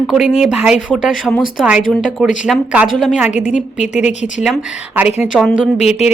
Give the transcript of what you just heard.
করে নিয়ে ভাইফোঁটার সমস্ত আয়োজনটা করেছিলাম। কাজল আমি আগের দিনই পেতে রেখেছিলাম, আর এখানে চন্দন বেটে।